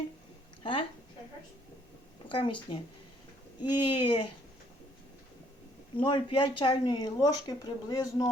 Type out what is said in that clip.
А? Ще щось? Поки міцні. І 0,5 чайної ложки приблизно.